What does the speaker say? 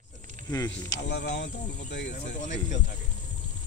হুম হুম। আল্লাহর রহমতে অল্পতেই গেছে। অনেক তেল থাকে।